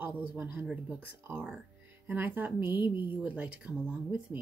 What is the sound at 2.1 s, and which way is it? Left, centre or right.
Speech, right.